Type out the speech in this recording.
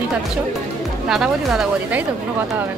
খাচ্ছ? দাদা বৌদি দাদা বৌদি, তাই তো, কোনো কথা হবে না।